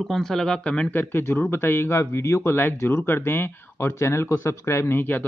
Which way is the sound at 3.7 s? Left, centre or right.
Left.